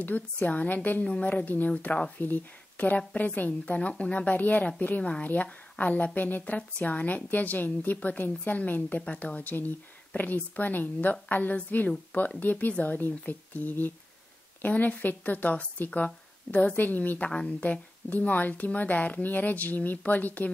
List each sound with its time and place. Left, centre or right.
0.0 s speech: left
17.3 s speech: centre